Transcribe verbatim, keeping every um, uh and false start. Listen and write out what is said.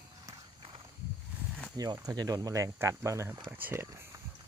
ยอดก็จะโดนแมลงกัดบ้างนะครับผักกระเฉด